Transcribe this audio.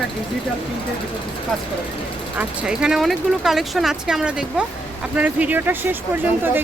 Digital প্রিন্টের ভিতর কিছু কাজ করা। আচ্ছা, এখানে অনেকগুলো কালেকশন আজকে আমরা দেখব, আপনারা ভিডিওটা শেষ পর্যন্ত।